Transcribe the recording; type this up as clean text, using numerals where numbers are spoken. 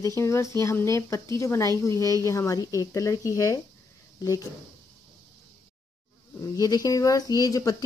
देखिए व्यूअर्स, ये हमने पत्ती जो बनाई हुई है ये हमारी एक कलर की है, लेकिन ये देखिए व्यूअर्स, ये जो पत्ती।